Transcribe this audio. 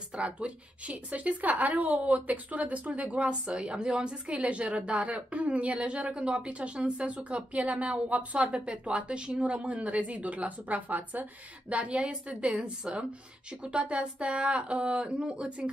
Straturi și să știți că are o textură destul de groasă. Eu am zis că e lejeră, dar e lejeră când o aplici așa în sensul că pielea mea o absoarbe pe toată și nu rămân reziduri la suprafață, dar ea este densă și cu toate astea nu îți